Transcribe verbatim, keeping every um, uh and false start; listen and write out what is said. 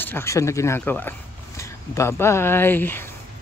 Construction na ginagawa. Bye-bye!